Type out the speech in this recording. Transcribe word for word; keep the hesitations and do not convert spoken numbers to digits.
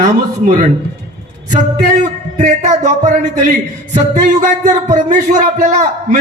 नामस्मरण. सत्ययुग, त्रेता, द्वापर आणि कली. सत्ययुगात जर परमेश्वर आपल्याला.